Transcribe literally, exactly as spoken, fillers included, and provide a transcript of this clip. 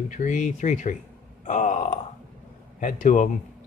Two, three, three, three. Ah, had two of them.